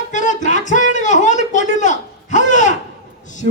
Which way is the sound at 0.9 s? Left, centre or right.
Left.